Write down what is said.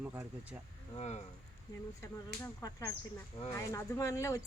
కాడికి వచ్చా. నేను చాలా రోజులు కొట్లాడుతున్నా, ఆయన అభిమానులే వచ్చి.